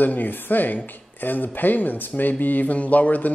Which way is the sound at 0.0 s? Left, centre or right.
Left.